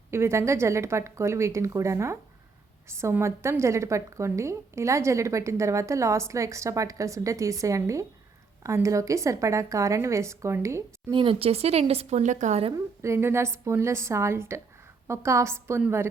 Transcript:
ఈ విధంగా జల్లెడ పట్టుకోవాలి వీటిని కూడా. సో మొత్తం జల్లెడ పట్టుకోండి. ఇలా జల్లెడ పెట్టిన తర్వాత లాస్ట్లో ఎక్స్ట్రా పార్టికల్స్ ఉంటే తీసేయండి. అందులోకి సరిపడా కారాన్ని వేసుకోండి. నేను వచ్చేసి 2 స్పూన్ల కారం, 2.5 స్పూన్ల సాల్ట్, ఒక హాఫ్ స్పూన్ వరకు.